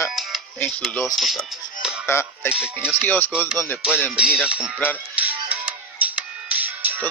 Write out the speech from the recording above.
En sus dos costados. Por acá hay pequeños kioscos donde pueden venir a comprar.